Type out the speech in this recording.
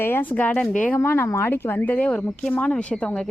Jaya's garden வேகமாக நான் மாடிக்கு வந்ததே ஒரு முக்கியமான விஷயத்தை உங்ககிட்ட.